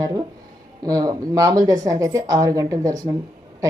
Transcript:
మామూలు దర్శనానికి అయితే 6 గంటల దర్శనం.